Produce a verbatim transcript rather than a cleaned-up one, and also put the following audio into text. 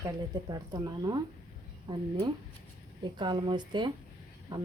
అయితే పెడుతున్నాను అన్నీ. ఈ కాలం వస్తే.